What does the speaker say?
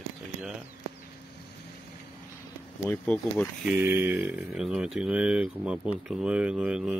Esto ya muy poco porque el 99,999.